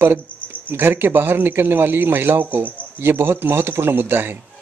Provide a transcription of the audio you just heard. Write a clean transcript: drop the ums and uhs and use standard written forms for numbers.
पर घर के बाहर निकलने वाली महिलाओं को ये बहुत महत्वपूर्ण मुद्दा है।